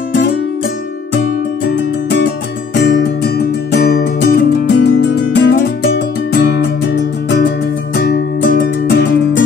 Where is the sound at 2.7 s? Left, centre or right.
Left.